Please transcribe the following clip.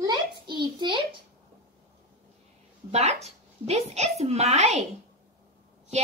Let's eat it. But this is my.